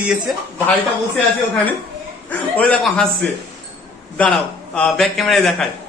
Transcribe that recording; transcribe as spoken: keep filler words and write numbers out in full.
দিয়েছে, ভাইটা বসে আছে ওখানে, ওই দেখো হাসছে। দাঁড়াও, ব্যাক ক্যামেরায় দেখায়।